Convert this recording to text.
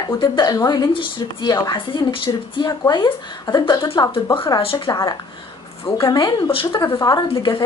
وتبدا المية اللي انت شربتيها أو حسيتي انك شربتيها كويس هتبدا تطلع وتتبخر على شكل عرق، وكمان بشرتك هتتعرض للجفاف.